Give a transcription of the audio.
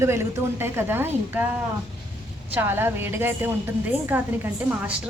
వెలుగుతూ ఉంటాయి కదా, ఇంకా చాలా వేడిగా అయితే ఉంటుంది. ఇంకా అతనికంటే మాస్టర్.